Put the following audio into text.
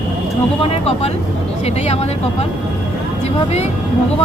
ভগবানের কপাল, সেটাই আমাদের কপাল। যেভাবে ভগবান।